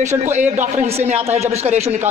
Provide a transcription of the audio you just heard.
Patient को एक doctor हिस्से में आता है जब इसका रेशो निकाल।